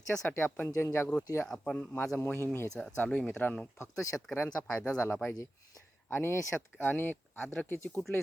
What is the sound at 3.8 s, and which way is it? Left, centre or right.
Speech, left.